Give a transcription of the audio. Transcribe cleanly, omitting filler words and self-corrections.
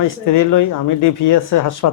স্ত্রী লই আমি ডিপিএস হাসপাতাল।